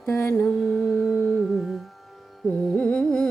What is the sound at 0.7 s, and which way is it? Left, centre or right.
Music, centre.